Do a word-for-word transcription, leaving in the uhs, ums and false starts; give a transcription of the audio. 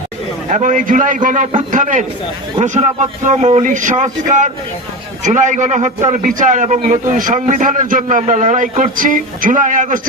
এবং এই জুলাই গণ অভ্যুত্থানের ঘোষণাপত্র, মৌলিক সংস্কার, জুলাই গণহত্যার বিচার এবং নতুন সংবিধানের জন্য আমরা লড়াই করছি। July August.